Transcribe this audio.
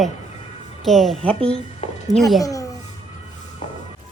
કે happy new year.